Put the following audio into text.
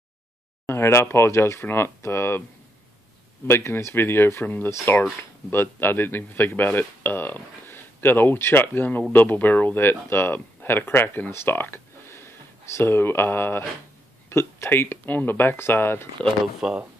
Alright, I apologize for not making this video from the start, but I didn't even think about it. Got an old shotgun, old double barrel that had a crack in the stock. So I put tape on the backside of